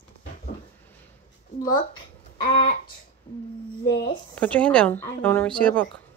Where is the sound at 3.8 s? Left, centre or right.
Left.